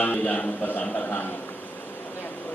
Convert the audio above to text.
ยัง upasampadaṃ.